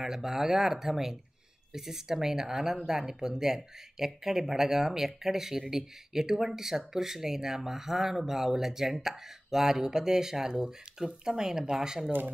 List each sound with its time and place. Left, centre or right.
0.0 s speech: centre